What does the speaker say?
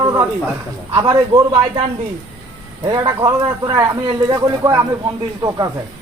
যাবি, আবার এই গরু বাইতে আনবি, এই একটা খরচ আছে তোরা। আমি এর লেগে করলি কয় আমি ফোন দিয়েছি তোর কাছে।